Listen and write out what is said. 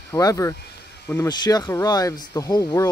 However, when the Mashiach arrives, the whole world